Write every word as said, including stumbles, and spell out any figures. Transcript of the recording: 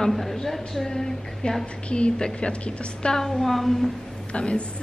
Mam parę rzeczy, kwiatki, te kwiatki dostałam. Tam jest.